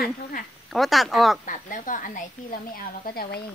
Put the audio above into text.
โทษค่ะ โอ้ตัดออก ตัดแล้วก็อันไหนที่เราไม่เอาเราก็จะไว้อย่าง